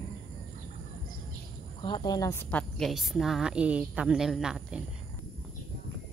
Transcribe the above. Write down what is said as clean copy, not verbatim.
Kuha tayo ng spot guys na i-thumbnail natin.